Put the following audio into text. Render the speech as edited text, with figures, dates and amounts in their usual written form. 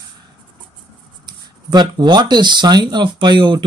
But what is sine of pi over 2?